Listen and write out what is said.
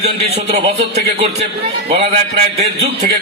আয়োজনটি 17 বছর থেকে করছে, বলা যায় প্রায় দেড় যুগ থেকে।